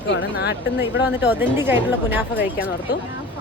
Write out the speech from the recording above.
നാട്ടിൽ നിന്ന് ഇവിടെ വന്നിട്ട് ഒതന്റിക് ആയിട്ടുള്ള കുനാഫ കഴിക്കാൻ ഓർത്തു.